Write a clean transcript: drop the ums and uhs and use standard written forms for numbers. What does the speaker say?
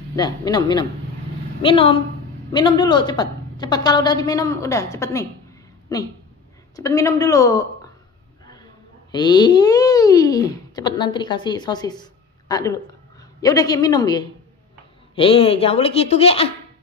Dah, minum, minum. Minum. Minum dulu, cepat. Cepat kalau udah diminum, udah cepat nih. Nih. Cepat minum dulu. Ih, cepat nanti dikasih sosis. Ah dulu. Ya udah Ki minum ya. Hei, jangan boleh gitu Ki ah.